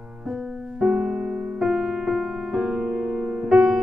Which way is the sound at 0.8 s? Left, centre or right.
Centre.